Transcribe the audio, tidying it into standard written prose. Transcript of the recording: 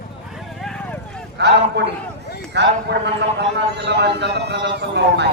కారంపూడి మండలం పల్నాడు జిల్లా వారి జత ప్రదర్శనలో ఉన్నాయి.